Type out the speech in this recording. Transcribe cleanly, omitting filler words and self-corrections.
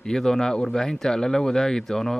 iyadoona warbaahinta lala wadaagi doono.